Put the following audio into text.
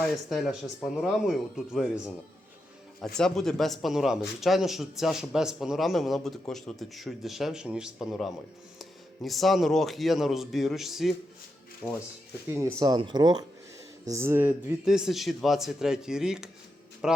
Стеля ще з панорамою, отут вирізана. А ця буде без панорами. Звичайно, що ця, що без панорами, вона буде коштувати чуть дешевше, ніж з панорамою. Nissan Rogue є на розбірочці. Ось такий Nissan Rogue з 2023 рік.